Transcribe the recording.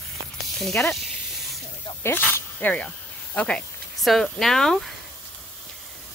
Can you get it? There we go. Ish? There we go. Okay, so now